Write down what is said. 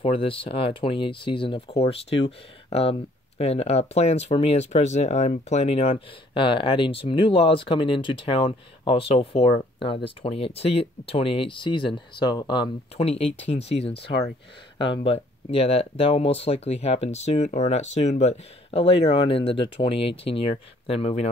For this 28 season, of course, too. And plans for me as president, I'm planning on adding some new laws coming into town also for this 28 season. So 2018 season, sorry. But yeah, that will most likely happen soon, or not soon, but later on in the 2018 year. Then moving on.